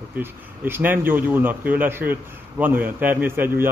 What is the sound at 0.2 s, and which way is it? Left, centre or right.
Speech, right.